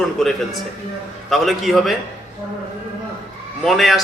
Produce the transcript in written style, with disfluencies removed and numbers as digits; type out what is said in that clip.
করে ফেলছে, তাহলে কি হবে? মনে।